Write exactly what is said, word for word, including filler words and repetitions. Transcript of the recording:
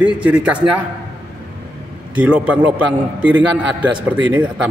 Ini ciri khasnya di lubang-lubang piringan ada seperti ini.